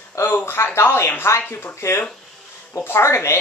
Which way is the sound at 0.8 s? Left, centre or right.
Left.